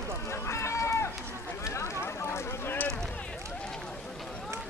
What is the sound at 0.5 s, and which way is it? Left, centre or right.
Run, left.